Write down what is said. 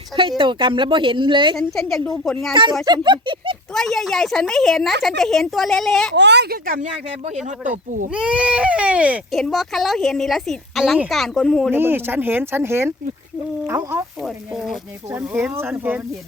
เฮ้ยโตกำแล้วบ่เห็นเลย ฉันอยากดูผลงานตัวฉัน ตัวใหญ่ๆ ฉันไม่เห็นนะ ฉันจะเห็นตัวเละ โอ้ยคือกำยากแท้บ่เห็นฮอดโตปู นี่ ๆ เห็นบอกคันเราเห็นนี่ละสิอลังการกว่าหมู่เลย นี่ฉันเห็นฉันเห็น เอา โปวดโปวด ฉันเห็นฉันเห็น